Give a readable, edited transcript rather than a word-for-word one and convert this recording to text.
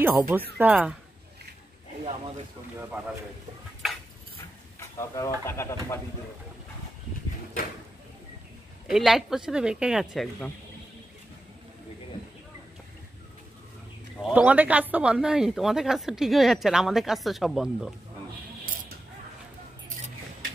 কি অবস্থা! এই আমাদের সন্ধ্যা পাঠাবে সরকার, আমার টাকাটা তো পাঠিয়ে দেবে। এই লাইট পোস্টে বেঁকে গেছে একদম। তোমাদের কাজ তো বন্ধ হয়নি, তোমাদের কাজ তো ঠিক হয়ে যাচ্ছে, আর আমাদের কাজ তো সব বন্ধ।